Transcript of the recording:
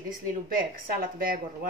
This little bag, salad bag or